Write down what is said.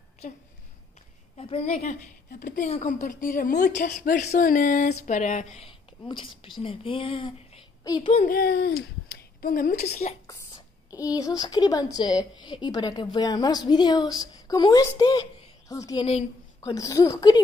Sí. Aprenden a compartir a muchas personas para que muchas personas vean y pongan muchos likes y suscríbanse. Y para que vean más videos como este, lo tienen cuando se suscriban.